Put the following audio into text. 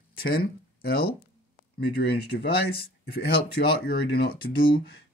10L mid-range device. If it helped you out, you already know what to do.